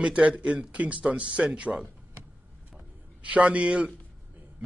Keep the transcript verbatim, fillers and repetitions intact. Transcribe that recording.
Limited in Kingston Central. Shaniel.